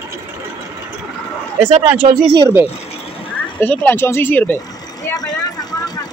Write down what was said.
Ese planchón sí sirve. Ese planchón sí sirve. Sí, apenas.